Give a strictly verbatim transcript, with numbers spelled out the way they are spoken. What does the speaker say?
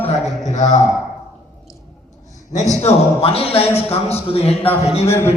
ಆಗಿರ್ತೀರಾ. Next, money lines comes to the end of anywhere.